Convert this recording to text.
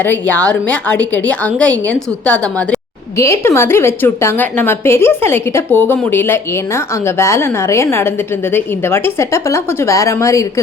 யாருமே அடிக்கடி அங்கே இங்கேன்னு சுத்தாத மாதிரி கேட்டு மாதிரி வச்சு விட்டாங்க. நம்ம பெரிய சிலை கிட்ட போக முடியல, ஏன்னா அங்கே வேலை நிறைய நடந்துட்டு இருந்தது. இந்த வாட்டி செட்டப் எல்லாம் கொஞ்சம் வேற மாதிரி இருக்கு.